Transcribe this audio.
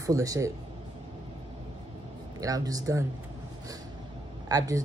Full of shit. And I'm just done. I'm just